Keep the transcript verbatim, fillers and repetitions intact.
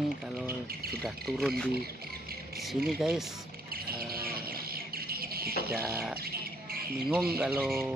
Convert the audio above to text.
Kalau sudah turun di sini guys, eh, tidak bingung kalau.